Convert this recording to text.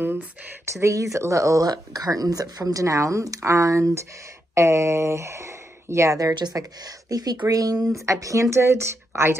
To these little curtains from Dunelm, and yeah, they're just like leafy greens. I painted, I